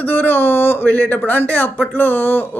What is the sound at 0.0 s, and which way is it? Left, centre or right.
Speech, left.